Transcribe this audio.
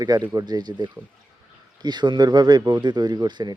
কারুকার্য, এই যে দেখুন কি সুন্দরভাবে বৌদি তৈরি করছেন।